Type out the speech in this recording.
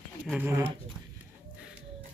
हाँ।